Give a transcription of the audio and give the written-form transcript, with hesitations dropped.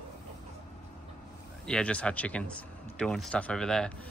Yeah, just our chickens doing stuff over there.